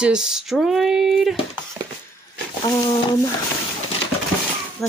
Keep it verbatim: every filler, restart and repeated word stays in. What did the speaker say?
Destroyed. Um,